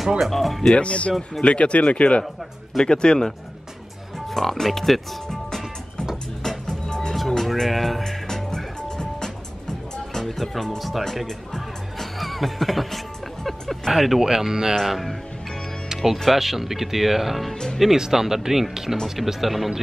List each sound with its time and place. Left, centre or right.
0.3 s speech: centre
0.7 s speech: left
2.8 s speech: left
4.3 s speech: centre
6.7 s music: left
7.2 s music: centre
8.5 s music: left
10.3 s speech: centre
11.2 s music: centre
12.2 s speech: centre
14.2 s speech: centre
14.9 s speech: centre
15.9 s music: right
16.3 s speech: centre